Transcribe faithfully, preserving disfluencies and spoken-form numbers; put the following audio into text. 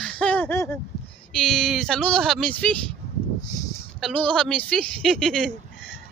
Y saludos a mis fi. Saludos a mis fi.